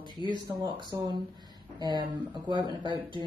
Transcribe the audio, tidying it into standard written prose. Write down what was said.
To use naloxone. I go out and about doing.